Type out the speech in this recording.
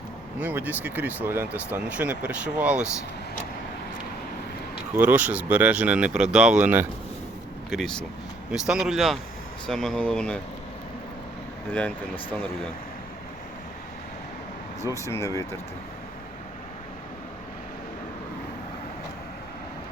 Ну і водійське крісло, гляньте стан. Нічого не перешивалось. Хороше, збережене, непродавлене крісло. Ну і стан руля, саме головне. Гляньте на стан руля. Зовсім не витертий.